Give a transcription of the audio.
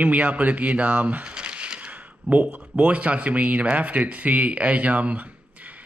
We are going to get more something after see as.